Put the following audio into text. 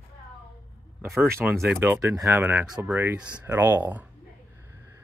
The first ones they built didn't have an axle brace at all.